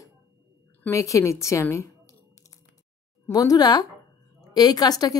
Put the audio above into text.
মেখে নিচ্ছি আমি। বন্ধুরা, এই কাজটা।